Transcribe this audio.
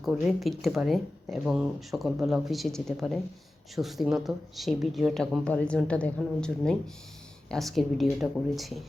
করে ফিরতে পারে এবং সকালবেলা অফিসে যেতে পারে স্বস্তি মতো। সেই ভিডিওটা কম্পারিজনটা দেখানোর জন্যই আজকের ভিডিওটা করেছি।